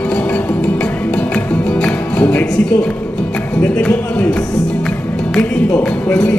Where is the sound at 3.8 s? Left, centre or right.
Left.